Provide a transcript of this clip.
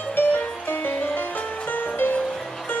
(no speech)